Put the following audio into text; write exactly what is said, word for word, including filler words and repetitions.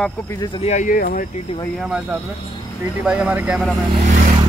आपको पीछे चलिए आइए, हमारे टीटी भाई है हमारे साथ में, टीटी भाई हमारे कैमरा मैन है।